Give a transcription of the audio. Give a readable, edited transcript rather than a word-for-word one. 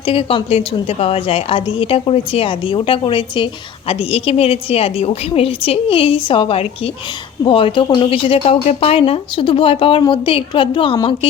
থেকে কমপ্লেন শুনতে পাওয়া যায়, আদি এটা করেছে, আদি ওটা করেছে, আদি একে মেরেছে, আদি ওকে মেরেছে, এই সব আর কি। ভয় তো কোনো কিছুতে কাউকে পায় না, শুধু ভয় পাওয়ার মধ্যে একটু আধটু আমাকেই।